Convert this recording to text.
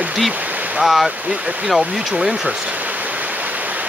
Deep, mutual interest.